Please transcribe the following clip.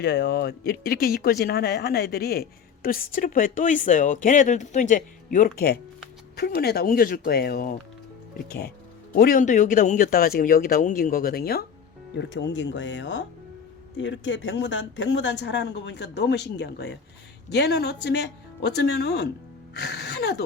올려요. 이렇게 이꺼진 하나 애들이 또 스티로포에 또 있어요. 걔네들도 또 이제 요렇게 풀분에다 옮겨줄 거예요. 이렇게 오리온도 여기다 옮겼다가 지금 여기다 옮긴 거거든요. 이렇게 옮긴 거예요. 이렇게 백무단 잘하는 거 보니까 너무 신기한 거예요. 얘는 어쩌면은 하나도.